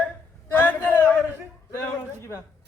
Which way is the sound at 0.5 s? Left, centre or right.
Left.